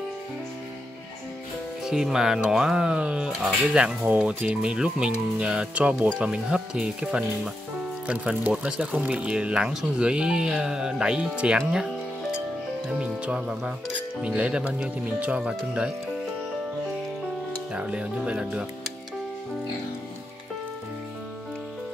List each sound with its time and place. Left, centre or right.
1.9 s speech: centre
8.1 s speech: right
17.7 s speech: centre